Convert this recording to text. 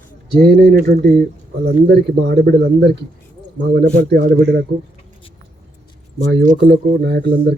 Join అయినటువంటి వాళ్ళందరికీ, మా ఆడబిడ్డలందరికీ, మా వనపర్తి ఆడబిడ్డలకు, మా యువకులకు, నాయకులందరికీ.